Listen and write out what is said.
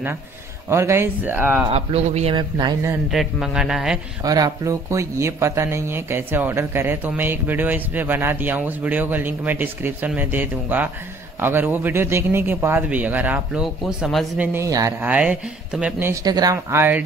और गाइज आप लोगों को भी MF 900 मंगाना है और आप लोगों को ये पता नहीं है कैसे ऑर्डर करें, तो मैं एक वीडियो इस पे बना दिया हूँ, उस वीडियो का लिंक मैं डिस्क्रिप्शन में दे दूंगा। अगर वो वीडियो देखने के बाद भी अगर आप लोगों को समझ में नहीं आ रहा है तो मैं अपने इंस्टाग्राम ID।